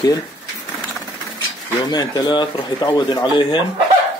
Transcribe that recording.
يومين ثلاث راح يتعودن عليهن.